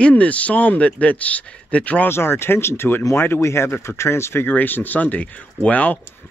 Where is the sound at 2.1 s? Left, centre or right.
Left.